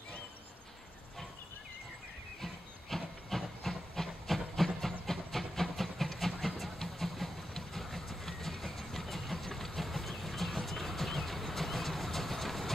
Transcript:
(no speech)